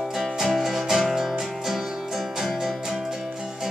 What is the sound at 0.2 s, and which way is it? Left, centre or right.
Music, centre.